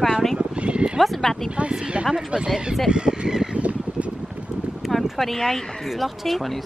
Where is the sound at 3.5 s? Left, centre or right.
Right.